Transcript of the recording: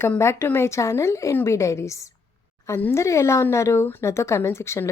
Come back to my channel NB Diaries. అందరూ ఎలా ఉన్నారు? నాతో కమెంట్ సెక్షన్లో.